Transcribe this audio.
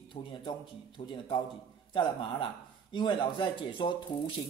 图形的中级、图形的高级，再来麻辣。因为老师在解说图形。